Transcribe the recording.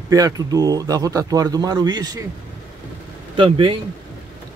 Perto da rotatória do Maruíce, também.